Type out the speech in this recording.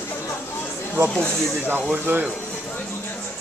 On va pas oublier les arroseurs.